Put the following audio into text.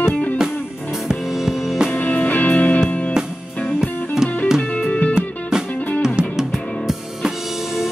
(no speech)